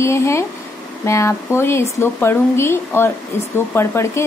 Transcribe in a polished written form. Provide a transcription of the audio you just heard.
हैं। मैं आपको ये श्लोक पढ़ूंगी और श्लोक पढ़ पढ़ के।